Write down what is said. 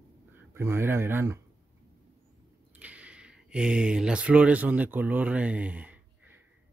Primavera-verano. Las flores son de color